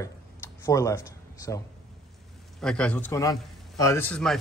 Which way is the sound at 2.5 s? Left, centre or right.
Centre.